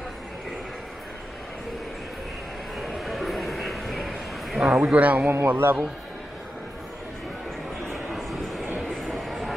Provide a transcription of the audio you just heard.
We go down one more level.